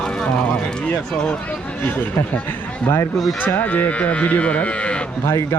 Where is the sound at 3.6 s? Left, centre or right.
Left.